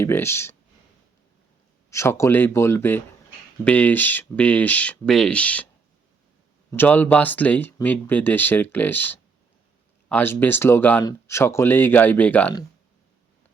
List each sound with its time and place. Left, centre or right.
0.0 s speech: centre
1.9 s speech: centre
6.7 s speech: centre